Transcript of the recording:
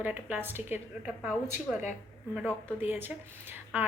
একটা প্লাস্টিকের ওটা পাউচই বলে, রক্ত দিয়েছে। আর।